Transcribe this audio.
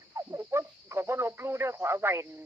ข้อยบ่ลบหลู่เด้อ ข้อยเอาไว้